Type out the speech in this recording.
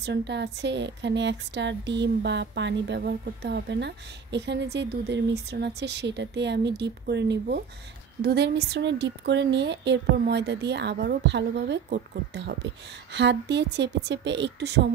মিশ্রণটা আছে, এখানে এক্সট্রা ডিম বা পানি ব্যবহার করতে হবে না। এখানে যে দুধের মিশ্রণ আছে সেটাতে আমি ডিপ করে নিব। দুধের মিশ্রণে ডিপ করে নিয়ে এরপর ময়দা দিয়ে আবারও ভালোভাবে কোট করতে হবে। হাত দিয়ে চেপে চেপে একটু সময়।